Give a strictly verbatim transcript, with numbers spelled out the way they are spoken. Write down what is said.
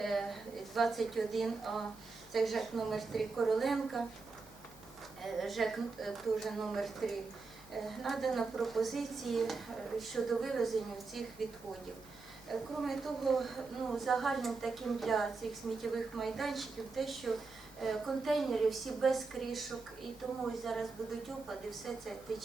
двадцять один А, це ЖЕК номер три Короленка, е, ЖЕК е, теж номер три. Е, Надано пропозиції е, щодо вивезення цих відходів. Е, Крім того, ну, загальним таким для цих сміттєвих майданчиків те, що е, контейнери всі без кришок, і тому ось зараз будуть опади, все це тече.